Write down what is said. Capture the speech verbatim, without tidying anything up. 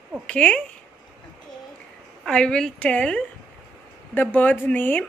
Okay? Okay. I will tell the bird's name.